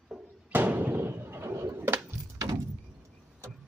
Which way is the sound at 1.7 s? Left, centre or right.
Right.